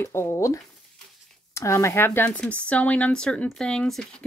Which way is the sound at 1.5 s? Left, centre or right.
Left.